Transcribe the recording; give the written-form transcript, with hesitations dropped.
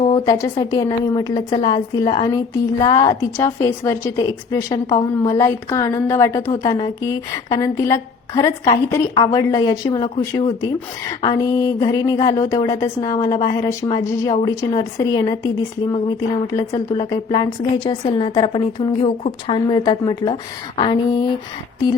त्याच्यासाठी आहे ना मी म्हटलं चला आज तिला, आणि तिला तिच्या फेसवरचे ते एक्सप्रेशन पाहून मला इतका आनंद वाटत होता ना की, कारण तिला खरंच काहीतरी आवडलं याची मला खुशी होती. आणि घरी निघालो तेवढ्यातच ना मला बाहेर अशी माझी जी आवडीची नर्सरी आहे ना ती दिसली. मग मी तिला म्हटलं चल तुला काही प्लांट्स घ्यायचे असेल ना तर आपण इथून घेऊ, खूप छान मिळतात म्हटलं. आणि तिला.